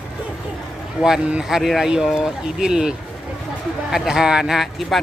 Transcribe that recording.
วันฮาริรายออีดิล อัดฮานะฮะที่บ้าน